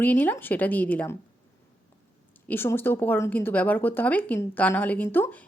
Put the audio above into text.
নিলাম, সেটা দিয়ে দিলাম। এই সমস্ত উপকরণ কিন্তু ব্যবহার করতে হবে, কিন্তু তা নাহলে কিন্তু।